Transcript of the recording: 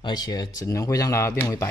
而且只能会让它变为白。